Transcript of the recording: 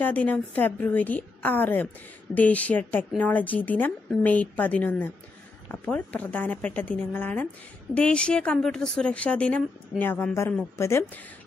ദിനം ഫെബ്രുവരി 6. ദേശീയ ടെക്നോളജി ദിനം മെയ് 11. അപ്പോൾ പ്രധാനപ്പെട്ട ദിനങ്ങളാണ്. ദേശീയ കമ്പ്യൂട്ടർ സുരക്ഷാ ദിനം നവംബർ 30.